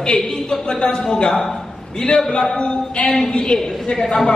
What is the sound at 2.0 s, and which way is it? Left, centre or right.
A man's voice, left.